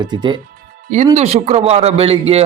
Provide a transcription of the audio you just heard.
ಇಂದು ಶುಕ್ರವಾರ ಬೆಳಿಗ್ಗೆ.